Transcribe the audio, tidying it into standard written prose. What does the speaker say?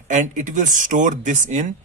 and it will store this in